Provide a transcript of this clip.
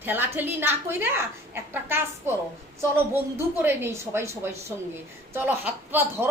ঠেলাঠেলি না কইরা একটা কাজ করো, চলো বন্ধু করে নেই সবাই সবাই সঙ্গে, চলো হাতটা ধরো।